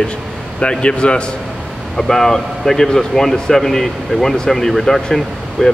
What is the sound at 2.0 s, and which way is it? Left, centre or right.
Speech, centre.